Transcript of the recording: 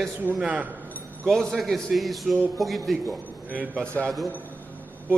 Es una cosa que se hizo poquitico en el pasado.